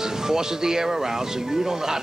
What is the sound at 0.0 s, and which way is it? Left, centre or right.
Speech, centre.